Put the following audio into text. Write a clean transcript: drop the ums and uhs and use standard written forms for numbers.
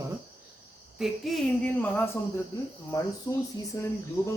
തെക്കേ Indian മഹാസമുദ്രത്തിൽ monsoon സീസണിൽ രൂപം